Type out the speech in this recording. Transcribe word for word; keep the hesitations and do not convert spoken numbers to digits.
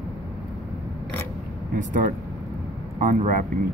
And start unwrapping.